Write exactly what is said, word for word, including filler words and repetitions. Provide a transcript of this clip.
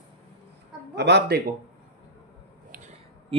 अब आप देखो।